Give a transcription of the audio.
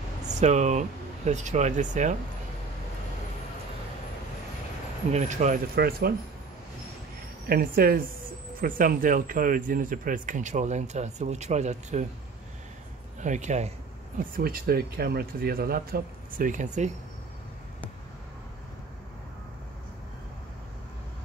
So let's try this out. I'm going to try the first one. And it says for some Dell codes you need to press Control Enter. So we'll try that too. Okay, I'll switch the camera to the other laptop so you can see.